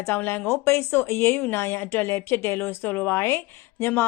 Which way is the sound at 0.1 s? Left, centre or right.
Left.